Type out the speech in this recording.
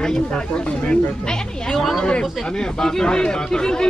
Ay, ano yan? Yung ano ko po Ano yan? Butter. Butter.